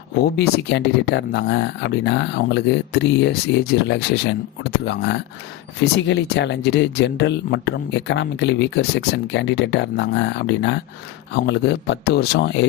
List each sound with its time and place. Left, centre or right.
0.3 s speech: left